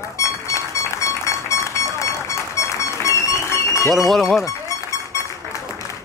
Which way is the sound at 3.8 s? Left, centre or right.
Centre.